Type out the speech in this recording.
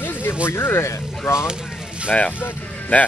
Need to get where you're at, Ron. Now.